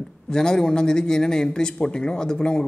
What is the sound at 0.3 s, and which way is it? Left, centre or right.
A man's voice, centre.